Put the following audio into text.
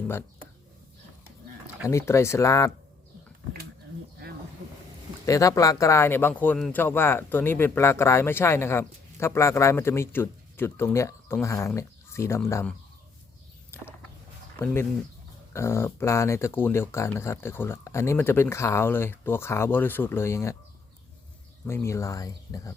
บัด อันนี้ไตรสลาด แต่ถ้าปลากรายเนี่ยบางคนชอบว่าตัวนี้เป็นปลากรายไม่ใช่นะครับ ถ้าปลากรายมันจะมีจุดจุดตรงเนี้ยตรงหางเนี่ยสีดำๆมันเป็น ปลาในตระกูลเดียวกันนะครับ แต่คนละอันนี้มันจะเป็นขาวเลย ตัวขาวบริสุทธิ์เลยอย่างเงี้ย ไม่มีลายนะครับ